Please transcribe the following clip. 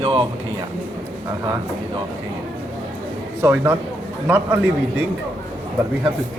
Middle of Kenya. Middle of Kenya. So not only we drink, but we have to.